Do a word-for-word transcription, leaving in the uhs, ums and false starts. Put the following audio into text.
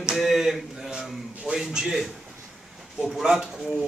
De um, O N G populat cu